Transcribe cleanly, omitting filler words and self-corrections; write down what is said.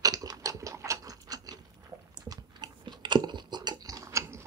(no speech)